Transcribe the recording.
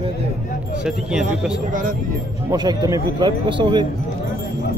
7.500, viu, pessoal? Vou mostrar aqui também por trás pro pessoal ver.